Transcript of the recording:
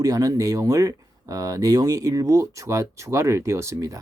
하는 내용이 일부 추가를 되었습니다.